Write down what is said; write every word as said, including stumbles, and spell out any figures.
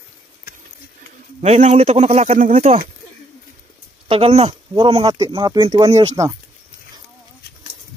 Ngayon lang ulit ako nakalakad ng ganito ah. Tagal na. Siguro mga, mga twenty-one years na.